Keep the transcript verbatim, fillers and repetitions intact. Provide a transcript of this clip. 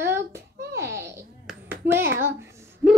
Okay. Well.